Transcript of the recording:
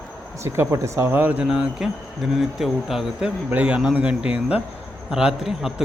ಸಿಕ್ಕಾಪಟ್ಟೆ ಸಾವಿರಾರು ಜನಕ್ಕೆ ದಿನನಿತ್ಯ ಊಟ ಆಗುತ್ತೆ. ಬೆಳಗ್ಗೆ 11 ಗಂಟೆಯಿಂದ ರಾತ್ರಿ 10.